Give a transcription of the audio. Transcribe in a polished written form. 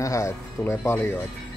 Nähdä, että tulee paljon. Että.